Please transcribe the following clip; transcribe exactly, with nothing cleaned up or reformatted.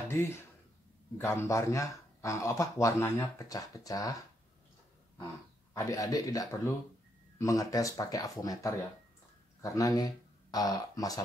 Tadi gambarnya uh, apa warnanya pecah-pecah. Nah, adik-adik tidak perlu mengetes pakai avometer ya, karena ini uh, masalah.